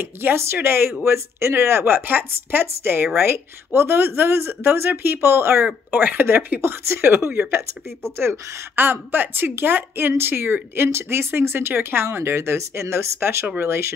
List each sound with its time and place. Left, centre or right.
0.0 s a woman's voice: right